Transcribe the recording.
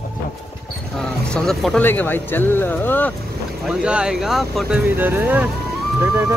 हाँ समझ फोटो लेंगे भाई, चल मजा आएगा फोटो भी इधर।